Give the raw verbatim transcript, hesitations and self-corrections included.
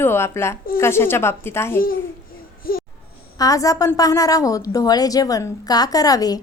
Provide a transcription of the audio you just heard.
आपला कशाच्या बाबतीत आहे. आज आपण पाहणार आहोत डोहाळे जेवण का करावे.